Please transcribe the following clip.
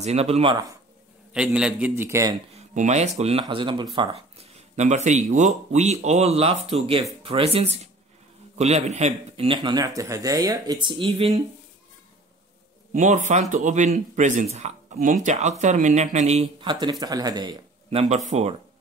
حظينا بالمرح. عيد ميلاد جدي كان مميز، كلنا حظينا بالفرح. Number 3، we all love to give presents. كلنا بنحب ان إحنا نعطي هدايا. It's even more fun to open presents. ممتع أكتر من ان إحنا إيه حتى نفتح الهدايا. Number 4.